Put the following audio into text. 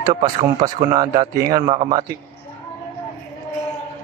Ito, Paskong Pasko na ang datingan, mga kamatik.